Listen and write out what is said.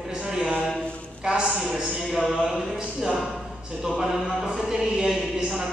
Empresarial, casi recién graduado de la universidad, se topan en una cafetería y empiezan a